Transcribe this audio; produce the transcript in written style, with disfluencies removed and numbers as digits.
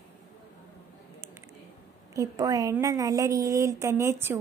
ഇപ്പോൾ എണ്ണ നല്ല രീതിയിൽ തന്നെ.